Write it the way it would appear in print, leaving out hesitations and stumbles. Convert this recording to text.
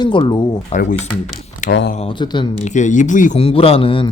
걸로 알고 있습니다. 아, 어쨌든 이게 EV09라는